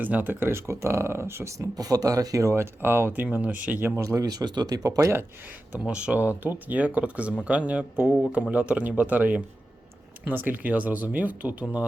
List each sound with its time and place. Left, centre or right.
0.0 s speech: right
2.5 s speech: right
5.7 s speech: centre